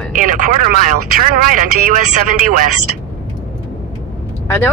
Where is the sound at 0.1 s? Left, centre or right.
Right.